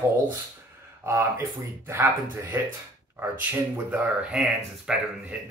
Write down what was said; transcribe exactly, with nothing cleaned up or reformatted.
Poles. Um, if we happen to hit our chin with our hands, it's better than hitting